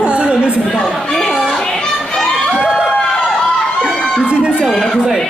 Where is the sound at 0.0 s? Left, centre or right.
Right.